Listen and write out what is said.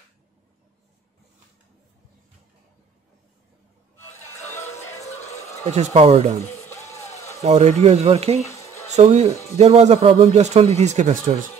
It is powered on. Now radio is working. So there was a problem just only these capacitors.